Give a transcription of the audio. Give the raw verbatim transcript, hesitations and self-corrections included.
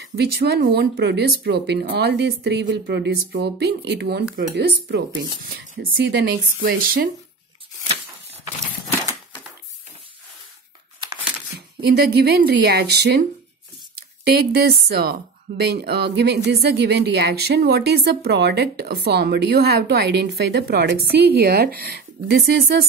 Which one won't produce propene? All these three will produce propene. It won't produce propene. See the next question. In the given reaction, take this uh, uh, given this is a given reaction. What is the product formed? You have to identify the product. See here, this is a